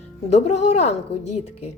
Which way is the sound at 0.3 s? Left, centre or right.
Left.